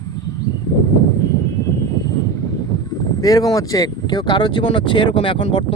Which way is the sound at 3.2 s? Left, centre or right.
Left.